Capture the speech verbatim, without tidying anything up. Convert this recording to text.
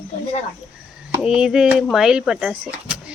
இது மயில் பட்டாசு.